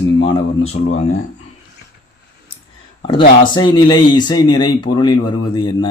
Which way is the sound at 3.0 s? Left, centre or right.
Left.